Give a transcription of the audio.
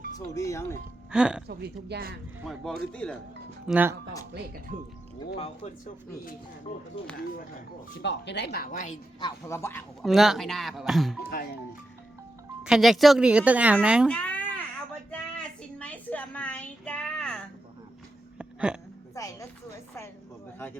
โชคดียังนี่ โชคดีทุกอย่าง ห้อยบอกดิตี้แหละ นะ บอกเลขกระถือ โอ้ เป่าคนโชคดี โชคดีว่าซั่น สิบอกจะได้บ่าว่าเอาเพราะว่าบ่เอา นะ ให้หน้าเพราะว่า ขายยังนี่ คันอยากโชคดีก็ต้องเอานาง จ้า เอาบ่จ้า สิ้นไหมเสื้อไหมจ้า ใส่แล้วสวยใส่แล้ว ผมไปขาย